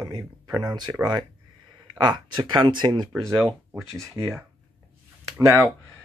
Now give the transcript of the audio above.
Let me pronounce it right. Tocantins, Brazil, which is here. Now,